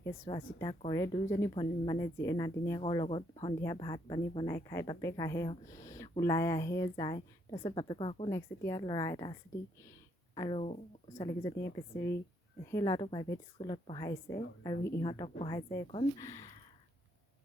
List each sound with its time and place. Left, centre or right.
0.0 s speech: centre